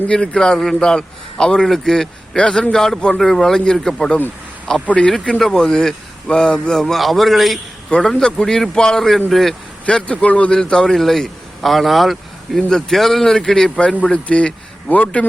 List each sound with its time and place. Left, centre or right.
0.3 s a man's voice: centre
7.0 s a man's voice: centre
8.2 s a man's voice: centre
9.8 s a man's voice: left
10.6 s a man's voice: centre
13.7 s a man's voice: left